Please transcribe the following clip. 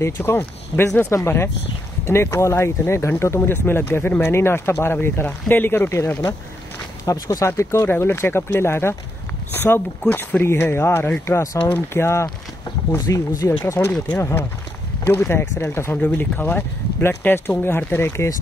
दे चुका हूँ, business number है। इतने कॉल आई, इतने घंटों तो मुझे उसमें लग गए। फिर मैंने ही नाश्ता 12 बजे करा, डेली का रूटीन है अपना। अब इसको सात्विक को रेगुलर चेकअप के लिए लाया था, सब कुछ फ्री है यार। अल्ट्रासाउंड क्या, उजी अल्ट्रासाउंड ही होती है ना, हाँ जो भी था, x ray ultrasound जो भी लिखा हुआ है, ब्लड टेस्ट होंगे हर तरह के।